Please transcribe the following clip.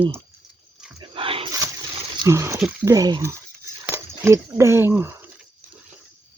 เห็ดแดง เห็ดแดง